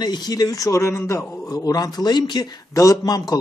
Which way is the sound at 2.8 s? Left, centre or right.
Left.